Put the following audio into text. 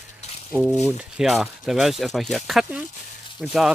Und ja, da werde ich erstmal hier cutten und sagen.